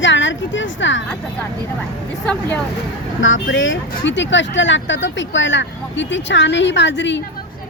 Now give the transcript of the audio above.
जाणार किती वाजता? आता जाते ना बाय, ते संपल्यावर. बापरे, किती कष्ट लागतात तो पिकवायला. किती छान आहे ही बाजरी.